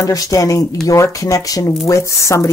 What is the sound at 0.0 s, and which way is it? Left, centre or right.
Speech, left.